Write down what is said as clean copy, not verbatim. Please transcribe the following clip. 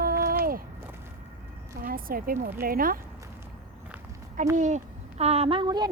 ย สวยไปหมดเลยเนาะ อันนี้มาโรงเรียน